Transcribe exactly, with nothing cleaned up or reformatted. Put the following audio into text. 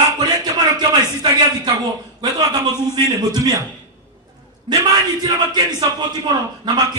Kũrĩa kĩmaro kĩa my sister gĩathikagwo gwetwo anga mũthuthi-inĩ mũtumia nĩ manyitire makĩni support mũno na makĩ.